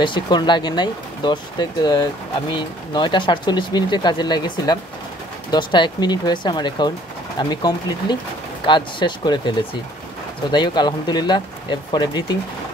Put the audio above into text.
বেশিক্ষণ লাগে নাই, 10 থেকে আমি 9টা 47 মিনিটে কাজে লাগিয়েছিলাম, 10টা 1 মিনিট হয়েছে আমার অ্যাকাউন্ট, আমি কমপ্লিটলি কাজ শেষ করে ফেলেছি। তো যাই হোক, আলহামদুলিল্লাহ ফর এভরিথিং।